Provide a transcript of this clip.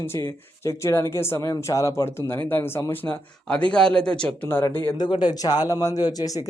Check చేయడానికి సమయం చాలా పడుతుందని దానికి సంబంధించిన అధికారులు అయితే చెప్తున్నారండి. ఎందుకంటే చాలామంది వచ్చేసి.